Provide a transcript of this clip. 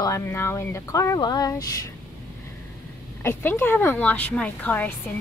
I'm now in the car wash. I think I haven't washed my car since